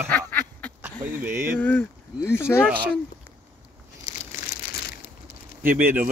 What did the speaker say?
What do you mean? You said. Reaction. Give me another.